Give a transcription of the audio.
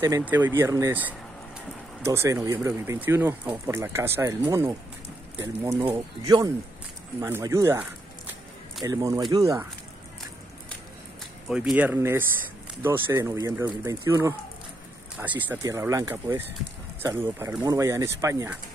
Hoy viernes 12 de noviembre de 2021, vamos por la casa del mono John, mano ayuda, el mono ayuda. Hoy viernes 12 de noviembre de 2021, así está Tierra Blanca, pues. Saludo para el mono allá en España.